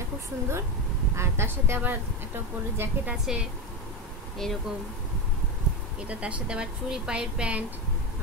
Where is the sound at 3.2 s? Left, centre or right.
Centre.